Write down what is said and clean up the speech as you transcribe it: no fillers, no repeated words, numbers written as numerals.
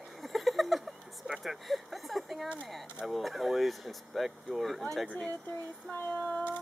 Inspect it. Put something on that. I will always inspect your integrity. 1, 2, 3, smile.